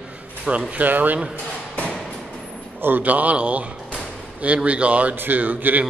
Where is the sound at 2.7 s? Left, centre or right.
Right.